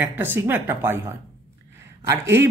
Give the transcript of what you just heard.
একটা সিগমা একটা পাই হয়। আর এই